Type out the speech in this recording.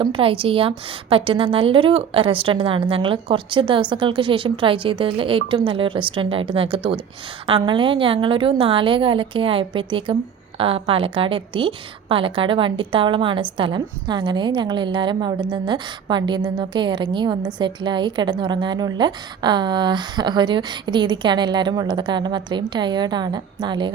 Try ചെയ്യാൻ പറ്റുന്ന നല്ലൊരു റെസ്റ്റോറൻറ്റാണ്. ഞങ്ങൾ കുറച്ച് ദിവസങ്ങൾക്ക് ശേഷം ട്രൈ ചെയ്തതിൽ ഏറ്റവും നല്ലൊരു റെസ്റ്റോറന്റായിട്ട് ഞങ്ങൾക്ക് തോന്നി. അങ്ങനെ ഞങ്ങളൊരു 4:15 ആയപ്പോഴത്തേക്കും പാലക്കാട് എത്തി. പാലക്കാട് വണ്ടിത്താവളമാണ് സ്ഥലം. അങ്ങനെ ഞങ്ങളെല്ലാവരും അവിടെ നിന്ന് വണ്ടിയിൽ നിന്നൊക്കെ ഇറങ്ങി ഒന്ന് സെറ്റിലായി കിടന്നുറങ്ങാനുള്ള ഒരു രീതിക്കാണ് എല്ലാവരും ഉള്ളത്. കാരണം അത്രയും ടയേർഡാണ്. 4.